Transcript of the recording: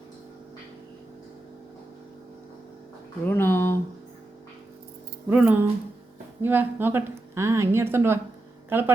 Bruno, Bruno, ഇങ്ങ് വാ, നോക്കട്ടെ. ആ, ഇങ്ങ് എടുത്തോണ്ട് വാ. കളിപ്പാ.